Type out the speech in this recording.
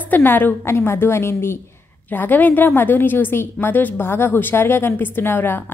వస్తున్నారు అని మధు అనింది. రాఘవేంద్ర మధుని చూసి, మధు బాగా హుషారుగా కనిపిస్తున్నావురా.